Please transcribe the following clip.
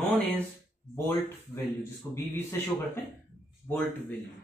Known as bolt value, जिसको BV से show करते हैं, बोल्ट वैल्यू।